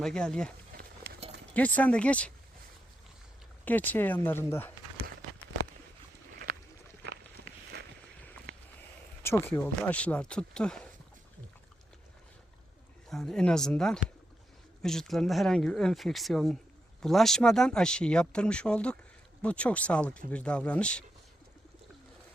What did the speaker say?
Gel ye. Geç sen de geç. Geç ye yanlarında. Çok iyi oldu. Aşılar tuttu. Yani en azından vücutlarında herhangi bir enfeksiyon bulaşmadan aşıyı yaptırmış olduk. Bu çok sağlıklı bir davranış.